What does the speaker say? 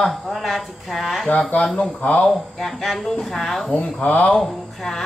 ขอลาสิกขา จากการนุ่งขาว จากการนุ่งขาว ห่มขาว ห่มขา